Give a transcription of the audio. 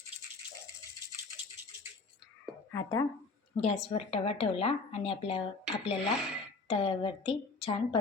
आता गॅसवर तवा ठेवला आणि आपल्याला तव्यावरती छान.